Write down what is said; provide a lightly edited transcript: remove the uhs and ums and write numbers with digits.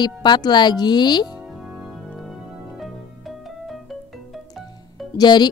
Lipat lagi. Jadi